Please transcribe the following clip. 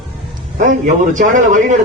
ஒரு சேனலை வழி.